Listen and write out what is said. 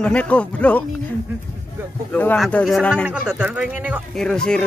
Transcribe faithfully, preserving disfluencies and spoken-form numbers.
Ngene goblok. Tukang Lho, aku ki seneng nek dodolane. kon dodolan koyo ngene kok. Irus-irus.